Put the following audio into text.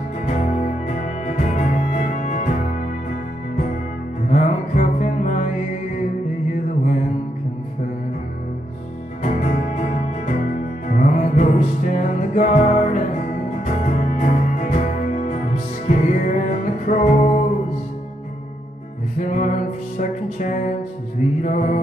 And I'm cupping my ear to hear the wind confess. I'm a ghost in the garden, I'm scaring the crows. If it weren't for second chances, we'd all.